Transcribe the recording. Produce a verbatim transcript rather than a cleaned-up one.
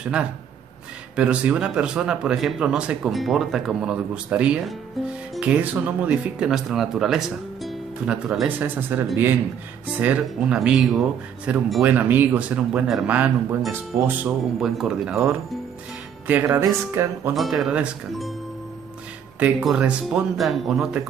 Pero si una persona, por ejemplo, no se comporta como nos gustaría, que eso no modifique nuestra naturaleza. Tu naturaleza es hacer el bien, ser un amigo, ser un buen amigo, ser un buen hermano, un buen esposo, un buen coordinador. Te agradezcan o no te agradezcan, te correspondan o no te